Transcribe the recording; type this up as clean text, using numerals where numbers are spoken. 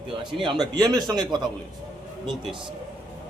আসিনি, আমরা ডিএম এর সঙ্গে কথা বলতে এসেছি।